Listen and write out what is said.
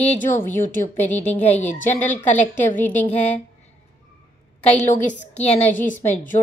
ये जो यूट्यूब पे रीडिंग है ये general collective reading है। कई लोग इसकी एनर्जी इसमें जुड़।